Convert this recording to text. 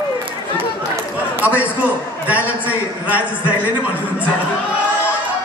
अब यसको डायलग चाहिँ राजेश दाइले नै भन्नुहुन्छ।